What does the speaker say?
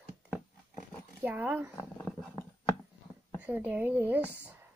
Yeah. So there it is.